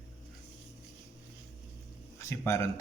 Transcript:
Kasi parang